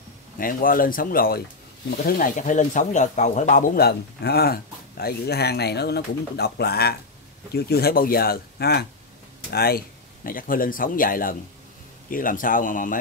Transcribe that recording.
Ngày hôm qua lên sóng rồi, nhưng mà cái thứ này chắc phải lên sóng rồi cầu phải 3-4 lần ha. Tại vì cái hang này nó cũng độc lạ, chưa thấy bao giờ ha. Đây, này chắc phải lên sóng vài lần chứ làm sao mà.